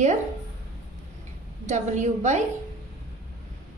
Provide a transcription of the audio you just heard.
Here W by